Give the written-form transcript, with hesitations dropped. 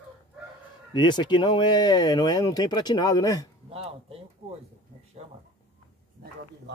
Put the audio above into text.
E esse aqui não tem platinado, né? Não, tem coisa, como é que chama? Negócio de